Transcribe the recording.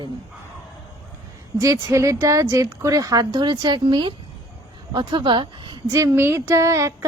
যে ছেলেটা জেদ করে হাত ধরেছে এক মেয়ের, অথবা যে মেয়েটা এক।